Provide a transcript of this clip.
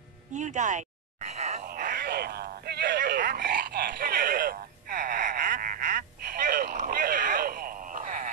You die.